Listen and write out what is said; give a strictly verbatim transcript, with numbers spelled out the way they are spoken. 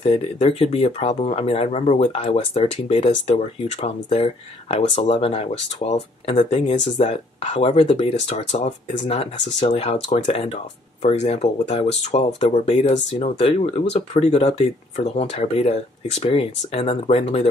There could be a problem. I mean, I remember with i O S thirteen betas, there were huge problems there, i O S eleven, i O S twelve. And the thing is, is that however the beta starts off is not necessarily how it's going to end off. For example, with i O S twelve, there were betas, you know, they, it was a pretty good update for the whole entire beta experience. And then randomly there